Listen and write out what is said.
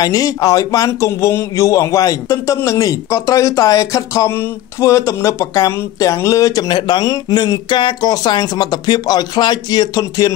នេះឲ្យបានគង់វង្សយូរអង្វែង។ ទន្ទឹមនឹងនេះក៏ត្រូវតែខិតខំធ្វើទំនើបកម្មទាំងលើចំណេះដឹងនិងការកសាងសមត្ថភាពឲ្យក្លាយជាធនធាន។